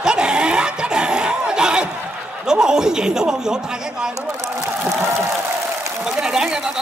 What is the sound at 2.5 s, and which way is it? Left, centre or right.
A man's voice, centre.